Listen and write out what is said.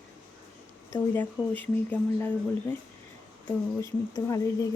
তো ওই দেখো অশ্মির কেমন লাগে বলবে। তো অশ্মির তো ভালোই লেগে।